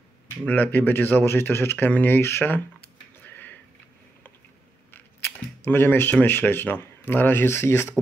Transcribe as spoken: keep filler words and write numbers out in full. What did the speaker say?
Lepiej będzie założyć troszeczkę mniejsze. Będziemy jeszcze myśleć, no. Na razie jest, jest.